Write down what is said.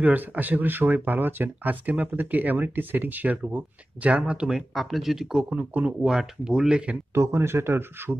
Viewers, আশা করি সবাই ভালো আছেন। আজকে আমি আপনাদেরকে এমন একটি সেটিং শেয়ার করব যার মাধ্যমে আপনি যদি কখনো কোনো ওয়ার্ড ভুল লেখেন তখন সেটা শুদ্ধ।